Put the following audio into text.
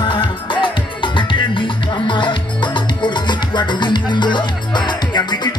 Kama korki chwado gi nyundo. Nyabiti.